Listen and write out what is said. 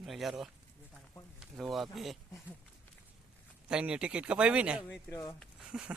નજારો જો. આ બે ત્રણની ટિકિટ કપાવી ને. મિત્રો.